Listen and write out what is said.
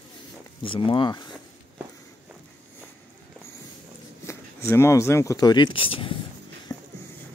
Зима. Зима взимку то рідкість.